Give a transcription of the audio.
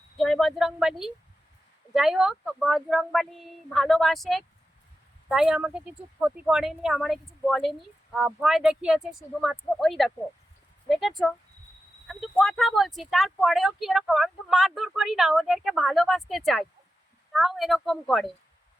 জয় বজরংবলী। যাই হোক, বজরংবলী ভালোবাসে, তাই আমাকে কিছু ক্ষতি করেনি, আমারে কিছু বলেনি, ভয় দেখিয়েছে শুধুমাত্র। ওই দেখো, দেখেছো, আমি তো কথা বলছি, তারপরেও কি এরকম? আমি তো মারধর করি না, ওদেরকে ভালোবাসতে চাই, তাও এরকম করে।